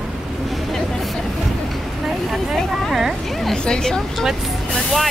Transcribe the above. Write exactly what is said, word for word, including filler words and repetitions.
Can I say her? Yeah. Say something? What's, what's